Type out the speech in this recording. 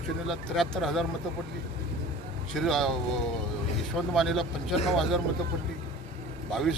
शिवसेनेला 73,000 मतं पडली, श्री यशवंत मानेला 95,000 मतं पडली, 22.